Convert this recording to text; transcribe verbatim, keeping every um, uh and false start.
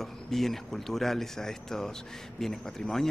Bienes culturales, a estos bienes patrimoniales.